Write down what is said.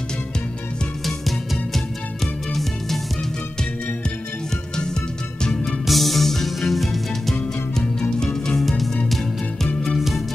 (no speech)